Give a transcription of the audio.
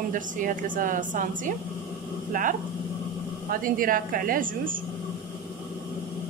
درت فيها 3 سنتيم في العرض، غادي نديرها هكا على جوج.